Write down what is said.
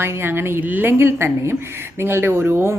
ഇനി അങ്ങനെ ഇല്ലെങ്കിൽ തന്നെയും നിങ്ങളുടെ ഓരോ